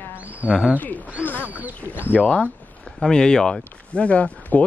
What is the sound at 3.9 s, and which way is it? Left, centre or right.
Speech, left.